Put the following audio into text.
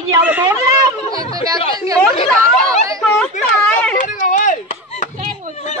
Nhiều rồi, 45. 46. 47.